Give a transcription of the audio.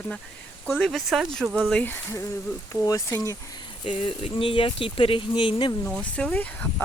Коли висаджували по осені, ніякий перегній не вносили.